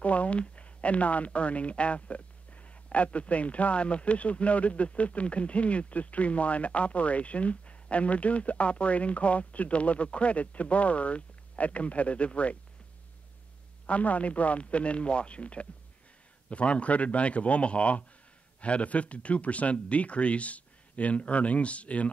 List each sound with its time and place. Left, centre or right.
0.0 s a woman's voice: left
13.8 s a woman's voice: left